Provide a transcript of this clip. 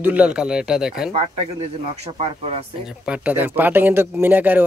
দুলাল colour এটা দেখেন। পাটটা কিন্তু এই যে নকশা পার করা আছে। পাটটা দেখেন, পাটটা কিন্তু মিনাকারি।